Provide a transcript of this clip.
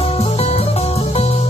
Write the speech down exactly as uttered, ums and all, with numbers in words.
(no speech)